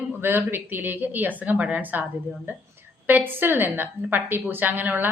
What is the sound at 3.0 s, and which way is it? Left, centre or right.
A woman's voice, right.